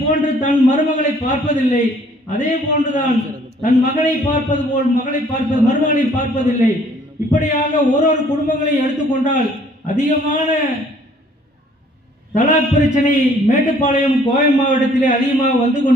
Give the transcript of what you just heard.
போன்று தன் மருமகளை பார்ப்பதில்லை. அதே போன்றுதான் தன் மகனை பார்ப்பது போல் மகளை பார்ப்பது மருமகளை பார்ப்பதில்லை. இப்படியாக ஒரு ஒரு குடும்பங்களை எடுத்துக்கொண்டால் அதிகமான தலாக் பிரச்சனை மேட்டுப்பாளையம் கோவை மாவட்டத்திலே அதிகமாக வந்து கொண்டு.